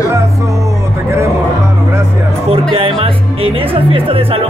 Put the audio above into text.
Abrazo, te queremos, hermano, gracias. Porque además en esas fiestas de salón